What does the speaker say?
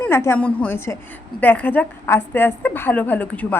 না কেমন হয়েছে, দেখা যাক আস্তে আস্তে ভালো ভালো কিছু।